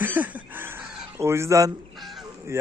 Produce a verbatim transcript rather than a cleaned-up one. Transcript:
O yüzden.